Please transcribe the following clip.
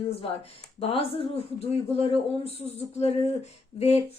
Var. Bazı ruh duyguları, olumsuzlukları ve